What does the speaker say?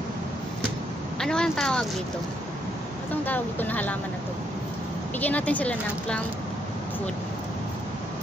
Ano ang tawag dito? Anong tawag dito na halaman na to? Bigyan natin sila ng plant food.